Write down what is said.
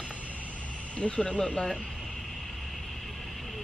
This what it looked like.